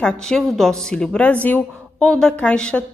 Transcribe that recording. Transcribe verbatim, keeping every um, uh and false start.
Aplicativo do Auxílio Brasil ou da Caixa.